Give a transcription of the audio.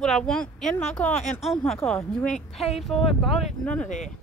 What I want in my car and on my car. You ain't paid for it, bought it, none of that.